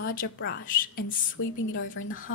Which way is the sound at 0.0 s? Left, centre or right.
Left.